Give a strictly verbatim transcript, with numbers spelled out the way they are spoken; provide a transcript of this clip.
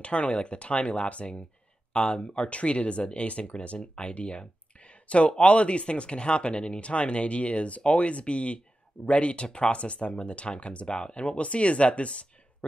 Internally, like the time elapsing, um, are treated as an asynchronous idea. So all of these things can happen at any time, and the idea is always be ready to process them when the time comes about. And what we'll see is that this